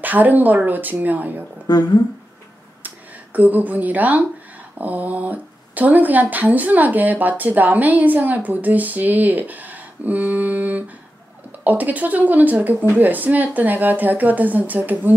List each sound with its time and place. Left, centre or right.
0.0 s speech: right
1.7 s speech: left
3.3 s speech: right